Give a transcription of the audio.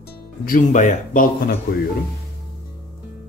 Cumbaya, balkona koyuyorum.